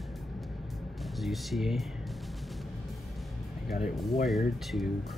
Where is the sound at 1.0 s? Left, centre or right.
Centre.